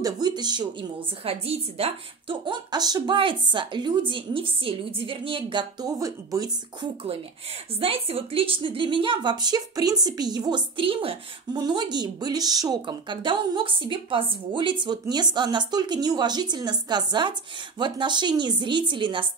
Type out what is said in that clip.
Вытащил и, мол, заходите, да, то он ошибается. Люди, не все люди, вернее, готовы быть куклами. Знаете, вот лично для меня вообще, в принципе, его стримы многие были шоком, когда он мог себе позволить вот настолько неуважительно сказать в отношении зрителей,